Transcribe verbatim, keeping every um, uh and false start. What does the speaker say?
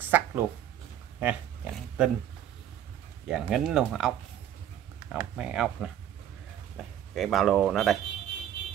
Sắc luôn ha, trắng tinh vàng ngính luôn, ốc ốc mấy ốc nè. Đây, cái ba lô nó đây.